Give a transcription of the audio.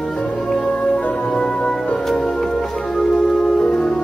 (no speech)